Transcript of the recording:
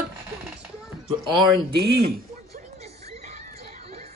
The R&D.